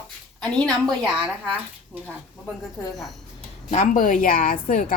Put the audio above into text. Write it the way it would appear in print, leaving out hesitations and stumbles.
อันนี้น้ำเบอร์หยานะคะนี่ค่ะมาเบิ่งคือค่ะ น้ำเบอร์หยาเซอร์